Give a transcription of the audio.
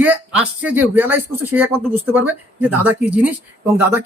আসছে, যে রিয়েলাইজ করছে, সেই একমাত্র বুঝতে পারবে যে দাদা কি জিনিস এবং দাদা।